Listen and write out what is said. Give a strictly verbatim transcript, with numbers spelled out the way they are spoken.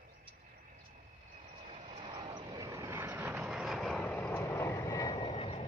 (no speech)